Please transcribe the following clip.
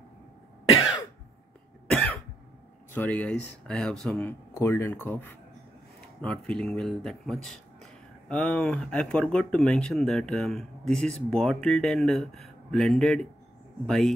Sorry guys, I have some cold and cough, not feeling well that much. I forgot to mention that this is bottled and blended by